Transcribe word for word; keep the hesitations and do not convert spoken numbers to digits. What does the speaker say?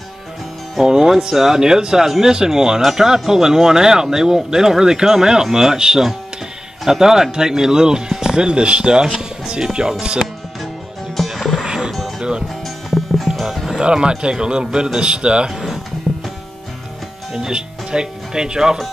on one side, and the other side's missing one. I tried pulling one out, and they won't. They don't really come out much. So I thought I'd take me a little bit of this stuff. Let's see if y'all can sit over here while I do that. I'll show you what I'm doing. Uh, I thought I might take a little bit of this stuff and just take and pinch off a